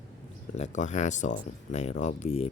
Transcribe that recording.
และก็ 52 ในรอบ VIP